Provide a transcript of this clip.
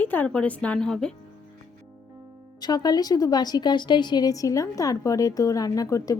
তারপরে স্নান হবে। সকালে শুধু বাসি কাজটাই সেরেছিলাম, তারপরে তো রান্না করতে।